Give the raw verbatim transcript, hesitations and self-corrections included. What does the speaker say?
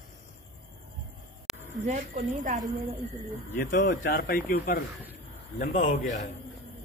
ज़ैब को नींद आ रही है इसलिए। ये तो चारपाई के ऊपर लंबा हो गया है।